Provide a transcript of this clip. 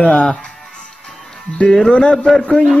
ድሮ ነበርኩኝ።